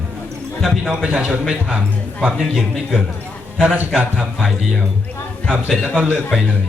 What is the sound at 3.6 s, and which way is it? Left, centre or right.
Speech, centre.